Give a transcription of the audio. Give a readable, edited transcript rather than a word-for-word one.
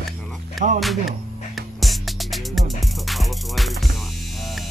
না? হ্যাঁ, অনেক। ভালো সময় হয়েছিল। হ্যাঁ।